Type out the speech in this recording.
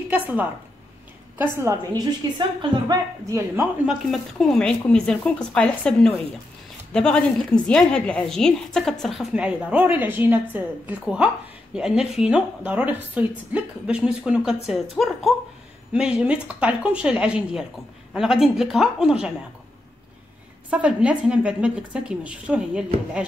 كاس الأربع، كاس الأربع يعني جوج كيسان قل ربع ديال الماء. الماء كما قلت لكم ومعينكم ميزانكم كتبقى على حسب النوعية. دابا غادي ندلك مزيان هاد العجين حتى كترخف معايا. ضروري العجينة تدلكوها لأن الفينو ضروري خصو يتدلك باش ملي تكونوا كتورقوا ما يتقطع لكمش العجين ديالكم. أنا غادي ندلكها ونرجع معكم. صافي البنات، هنا من بعد ما دلكتها كما شفتوا هي العجين.